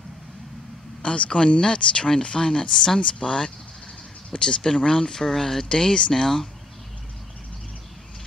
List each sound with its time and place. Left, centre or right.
1.0 s speech: left
2.7 s speech: centre
3.0 s speech: left; by 5.7 s centre
5.7 s speech: left